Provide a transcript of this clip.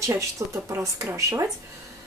Начать что-то пораскрашивать.